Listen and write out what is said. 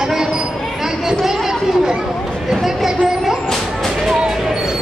A ver, que sea nativo, ¿están de acuerdo?